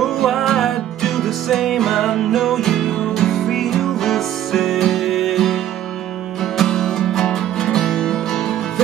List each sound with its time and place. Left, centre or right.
0.0 s music: centre
6.6 s music: centre